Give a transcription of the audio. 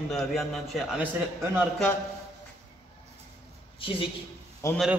Da bir yandan şey, mesela ön arka çizik, onları.